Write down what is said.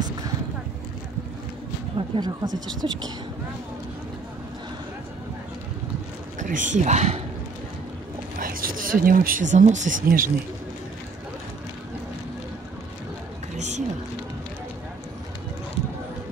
Во-первых, вот эти штучки. Красиво. Ой, что-то сегодня вообще заносы снежные. Красиво.